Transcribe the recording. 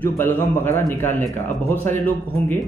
जो बलगम वगैरह निकालने का। अब बहुत सारे लोग होंगे।